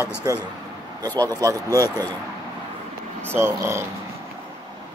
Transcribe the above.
Flocka's cousin. That's Waka Flocka's blood cousin. So,